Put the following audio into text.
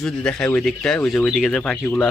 যদি দেখায় ওই দিকটায়, ওই যে ওইদিকে যে পাখিগুলো।